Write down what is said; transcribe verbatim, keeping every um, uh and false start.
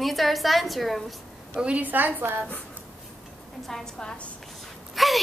These are our science rooms, where we do science labs. And science class. Riley!